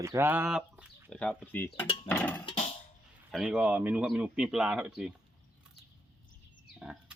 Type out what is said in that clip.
สดีครับสวัสดีครับ FC นะ แถวนี้ก็เมนูครับเมนูปิ้งปลาครับ FC.